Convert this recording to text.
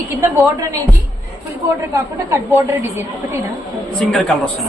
కింద బోర్డర్ అనేది full border కాకుండా cut border design ఒకటేనా? సింగిల్ కలర్ వస్తుంది.